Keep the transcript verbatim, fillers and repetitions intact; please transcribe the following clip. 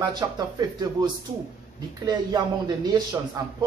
Chapter fifty verse two, declare ye among the nations and